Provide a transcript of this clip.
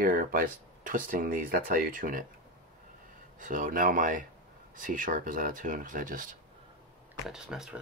Here, by twisting these, that's how you tune it. So now my C sharp is out of tune because I just messed with it.